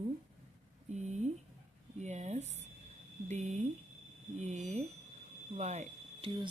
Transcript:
Tuesday.